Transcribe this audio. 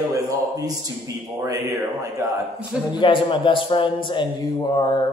With all these two people right here. Oh my God. And then you guys are my best friends, and you are